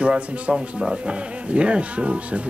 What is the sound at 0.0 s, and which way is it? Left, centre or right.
Speech, right.